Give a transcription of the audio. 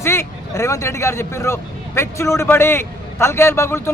రేవంత్ రెడ్డి గారు చెప్పిర్రు. పెచ్చులూడిపడి తలకాయలు పగులుతున్న.